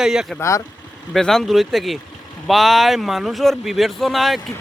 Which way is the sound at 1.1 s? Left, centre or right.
Centre.